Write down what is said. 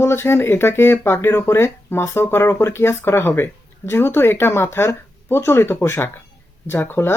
বলেছেন এটাকে পাগড়ির ওপরে মাসাহ করার ওপর কিয়াস করা হবে, যেহেতু এটা মাথার প্রচলিত পোশাক যা খোলা।